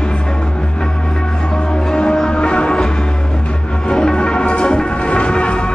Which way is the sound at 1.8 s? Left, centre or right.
Centre.